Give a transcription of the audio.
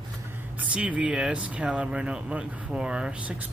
CVS Calibre notebook for 6.